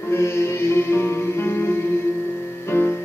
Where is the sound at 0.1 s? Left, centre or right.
Left.